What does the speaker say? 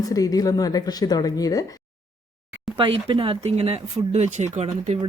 രീതിയിലൊന്നും അല്ല കൃഷി തുടങ്ങിയത്. പൈപ്പിനകത്ത് ഇങ്ങനെ ഫുഡ് വെച്ചേക്കുവാണ്. എന്നിട്ട് ഇവിടെ.